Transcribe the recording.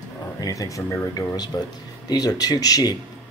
Or anything for Miradors, but these are too cheap.